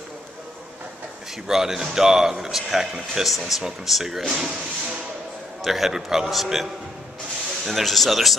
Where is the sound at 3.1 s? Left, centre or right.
Centre.